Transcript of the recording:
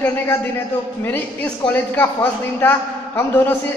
करने का दिन है। तो मेरी इस कॉलेज का फर्स्ट दिन था। हम दोनों से।